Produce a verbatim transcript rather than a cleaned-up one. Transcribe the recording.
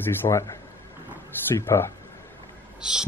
He's like super.